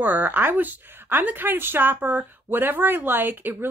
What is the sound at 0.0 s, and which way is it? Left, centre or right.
Speech, right.